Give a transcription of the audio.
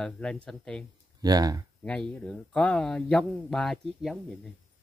Lên Sanh Tiên. Dạ. Ngay cái đường có giống ba chiếc giống vậy nè.